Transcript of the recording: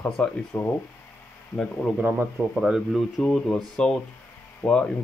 خصائصه. هناك هولوغرامات توفر على البلوتوث والصوت. ويمكن.